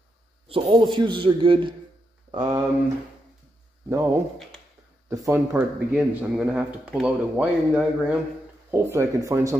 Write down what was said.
So all the fuses are good. Now the fun part begins. I'm going to have to pull out a wiring diagram. Hopefully I can find something.